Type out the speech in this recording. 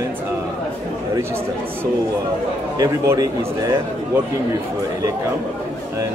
Are registered. So everybody is there working with ELECAM, and